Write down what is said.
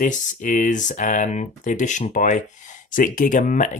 This is the edition by, is it